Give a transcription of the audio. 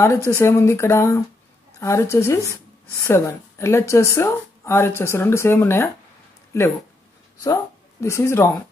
RHS ఏముంది ఇక్కడ? RHS is 7. LHS RHS రెండు సేమ్ ఉన్నాయా? లేవు. So this is wrong.